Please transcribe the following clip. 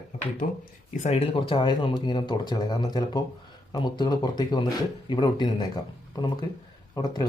അപ്പോൾ ഇപ്പോൾ ഈ സൈഡിൽ കുറച്ചായത് നമുക്കിങ്ങനെ തുടച്ച് കളയാം. കാരണം ചിലപ്പോൾ ആ മുത്തുകൾ പുറത്തേക്ക് വന്നിട്ട് ഇവിടെ ഒട്ടി നിന്നേക്കാം. അപ്പോൾ നമുക്ക് അവിടെ അത്ര.